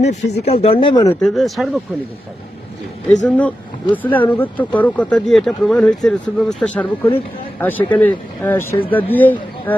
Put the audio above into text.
Physical দণ্ডায়মান হতে হবে, সার্বক্ষণিক হতে হবে। এই জন্য রসুলের আনুগত্য করো কথা দিয়ে এটা প্রমাণ হয়েছে রসুল ব্যবস্থা সার্বক্ষণিক। আর সেখানে সেজদা দিয়েই।